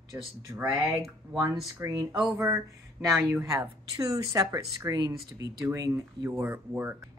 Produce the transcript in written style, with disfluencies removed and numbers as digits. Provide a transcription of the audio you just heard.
Just drag one screen over. Now you have two separate screens to be doing your work.